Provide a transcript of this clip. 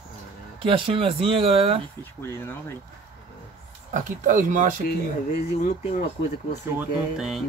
Aqui a fêmeazinha, galera. Difícil escolher, não, velho. Aqui tá os machos aqui, ó. Às vezes um tem uma coisa que você quer o outro não tem. E